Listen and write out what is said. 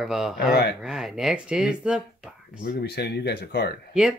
All right. All right. Next is the box. We're going to be sending you guys a card. Yep.